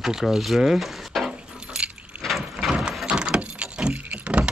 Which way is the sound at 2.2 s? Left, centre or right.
Centre.